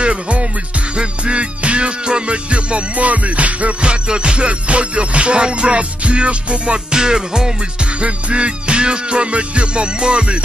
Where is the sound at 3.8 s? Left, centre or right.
Right.